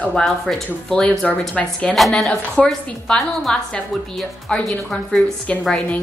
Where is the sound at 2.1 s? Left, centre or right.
Centre.